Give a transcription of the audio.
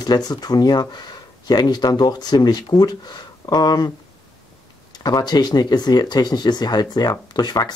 Das letzte Turnier hier eigentlich dann doch ziemlich gut. Aber technisch ist sie halt sehr durchwachsen.